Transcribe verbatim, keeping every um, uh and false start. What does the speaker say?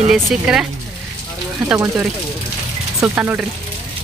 ಇಲ್ಲಿ ಸಿಕ್ಕರೆ ತಗೊಂತೀವ್ರಿ. ಸುಲ್ತಾನ್ ನೋಡ್ರಿ.